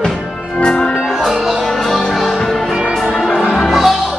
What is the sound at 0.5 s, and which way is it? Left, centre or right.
Music, left.